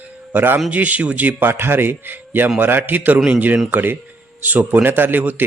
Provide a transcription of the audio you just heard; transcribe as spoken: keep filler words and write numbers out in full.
रामजी शिवजी पाठारे या मराठी तरुण इंजिनियरकडे सोपवण्यात आले होते.